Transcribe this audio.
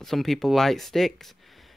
Some people like sticks.